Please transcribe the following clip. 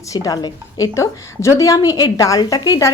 ডালে। এই তো যদি আমি এই ডালটাকেই।